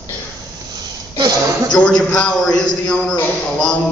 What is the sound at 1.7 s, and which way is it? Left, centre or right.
A man's voice, centre.